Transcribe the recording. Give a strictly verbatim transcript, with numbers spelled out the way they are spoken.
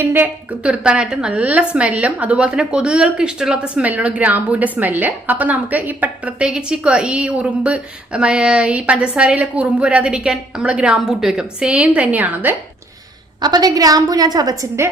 ന്റെ തുരത്താനായിട്ട് നല്ല സ്മെല്ലും അതുപോലെ തന്നെ കൊതുകുകൾക്ക് ഇഷ്ടമുള്ള സ്മെല്ലാണ് ഗ്രാമ്പൂവിന്റെ സ്മെല്ല്. അപ്പൊ നമുക്ക് ഈ പ്രത്യേകിച്ച് ഈ ഉറുമ്പ്, ഈ പഞ്ചസാരയിലൊക്കെ ഉറുമ്പ് വരാതിരിക്കാൻ നമ്മൾ ഗ്രാമ്പൂ ഇട്ട് വെക്കും. സെയിം തന്നെയാണത്. അപ്പൊ അത് ഗ്രാമ്പു ഞാൻ ചതച്ചിട്ടുണ്ട്.